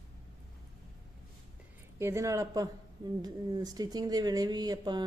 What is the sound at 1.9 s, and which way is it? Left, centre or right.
Speech, centre.